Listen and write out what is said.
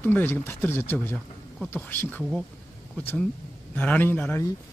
뚝배가 지금 다 떨어졌죠, 그죠? 꽃도 훨씬 크고 꽃은 나란히 나란히.